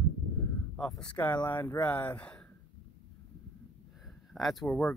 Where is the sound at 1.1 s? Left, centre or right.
Left.